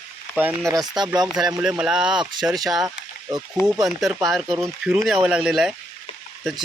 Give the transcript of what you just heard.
पण रस्ता ब्लॉक झाल्यामुळे मला अक्षरशः खूप अंतर पार करून फिरून यावं लागलेलं आहे. तर.